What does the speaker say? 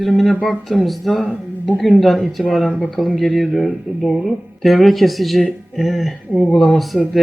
Bildirimine baktığımızda bugünden itibaren bakalım geriye doğru devre kesici uygulaması.